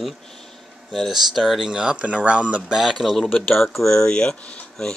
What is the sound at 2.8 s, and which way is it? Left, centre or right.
Speech, centre.